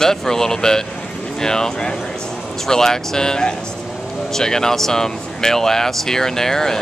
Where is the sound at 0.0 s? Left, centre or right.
Centre.